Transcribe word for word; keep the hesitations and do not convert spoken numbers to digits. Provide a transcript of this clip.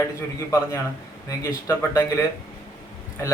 ചുരുക്കി പറഞ്ഞാണ്. നിങ്ങൾക്ക് ഇഷ്ടപ്പെട്ടെങ്കിൽ.